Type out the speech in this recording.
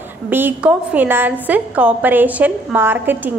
BCom finance, cooperation, marketing.